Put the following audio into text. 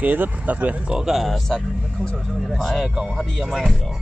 Kế rất đặc biệt, có cả sạc điện thoại, cổng HDMI đó.